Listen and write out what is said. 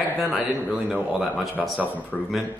Back then, I didn't really know all that much about self-improvement.